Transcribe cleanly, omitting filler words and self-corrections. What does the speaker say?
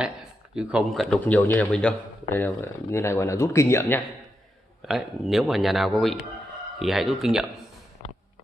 Đấy, chứ không cần đục nhiều như nhà mình đâu. Đây là như này gọi là rút kinh nghiệm nhé. Đấy, nếu mà nhà nào có bị thì hãy rút kinh nghiệm.